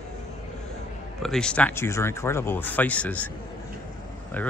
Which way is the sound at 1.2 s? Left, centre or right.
Centre.